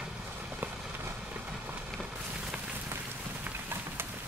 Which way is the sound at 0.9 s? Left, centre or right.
Right.